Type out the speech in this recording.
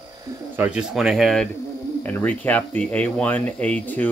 So I just went ahead and recapped the A1, A2,